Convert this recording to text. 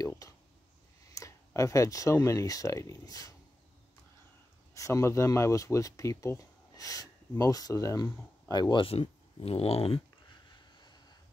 I've had so many sightings. Some of them I was with people. Most of them I wasn't, alone.